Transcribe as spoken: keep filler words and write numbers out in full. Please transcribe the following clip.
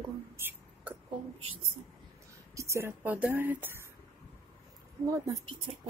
Как получится. Питер опадает. Ладно, в Питер.